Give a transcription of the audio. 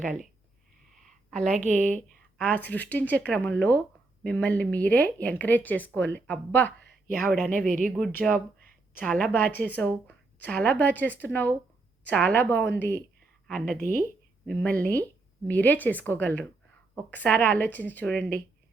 అలాగే ఆ సృష్టించే క్రమంలో మిమ్మల్ని మీరే ఎంకరేజ్ చేసుకోవాలి. అబ్బా, ఆవిడనే very good job, చాలా బాగా చేసావు, చాలా బాగా చేస్తున్నావు, చాలా బాగుంది అన్నది మిమ్మల్ని మీరే చేసుకోగలరు. ఒకసారి ఆలోచించి చూడండి.